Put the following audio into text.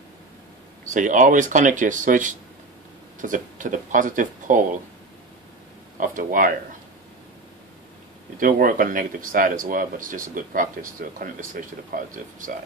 So you always connect your switch to the positive pole of the wire. It do work on the negative side as well, but it's just a good practice to connect the switch to the positive side.